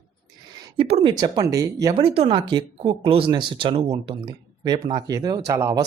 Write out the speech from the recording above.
ఇప్పుడు మీరు చెప్పండి, ఎవరితో నాకు ఎక్కువ క్లోజ్నెస్, చనువు ఉంటుంది? రేపు నాకు ఏదో చాలా అవసరం.